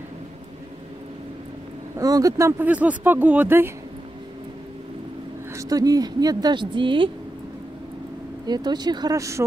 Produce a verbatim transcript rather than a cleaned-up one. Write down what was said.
Он говорит, нам повезло с погодой, что не, нет дождей. И это очень хорошо.